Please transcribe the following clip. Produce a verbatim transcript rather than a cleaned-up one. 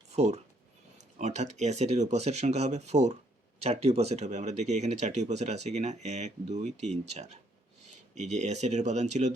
Four, অর্থাৎ এ সেটের উপসেট সংখ্যা হবে ফোর, চারটি উপসেট হবে। আমরা দেখি এখানে চারটি উপসেট আছে কিনা, এক দুই তিন চার। এই যে এ সেটের উপাদান ছিল।